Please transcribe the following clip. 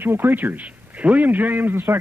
Creatures. William James II.